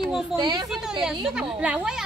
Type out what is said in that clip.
Mi bomboncito de azúcar. La voy a